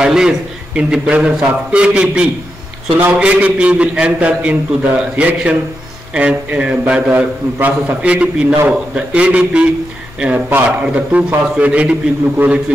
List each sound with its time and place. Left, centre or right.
0.0 s a man's voice: centre
7.1 s a man's voice: right